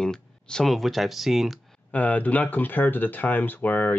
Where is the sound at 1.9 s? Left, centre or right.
Left.